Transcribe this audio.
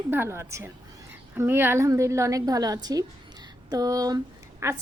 ভালো আছেন। আমি আলহামদুলিল্লাহ অনেক ভালো আছি। তো।